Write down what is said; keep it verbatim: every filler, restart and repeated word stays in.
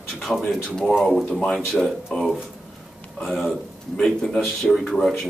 To come in tomorrow with the mindset of uh, make the necessary corrections.